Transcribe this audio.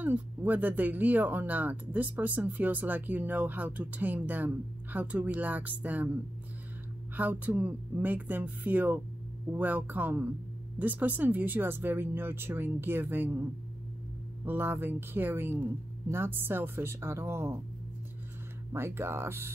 Whether they Leo or not, this person feels like you know how to tame them, how to relax them, how to make them feel welcome. This person views you as very nurturing, giving, loving, caring, not selfish at all. My gosh.